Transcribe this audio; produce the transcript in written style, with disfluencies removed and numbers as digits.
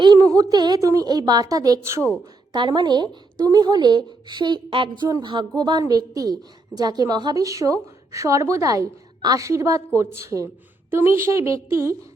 এই মুহূর্তে তুমি এই বার্তা দেখছো, তার মানে তুমি হলে সেই একজন ভাগ্যবান ব্যক্তি যাকে মহাবিশ্ব সর্বদাই আশীর্বাদ করছে। তুমি সেই ব্যক্তি।